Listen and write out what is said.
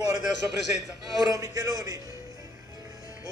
Cuore della sua presenza, Mauro Micheloni.